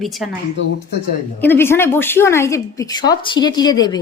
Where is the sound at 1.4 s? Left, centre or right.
Centre.